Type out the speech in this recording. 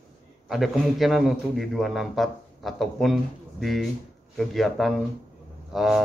Ada kemungkinan untuk di 264 ataupun di kegiatan.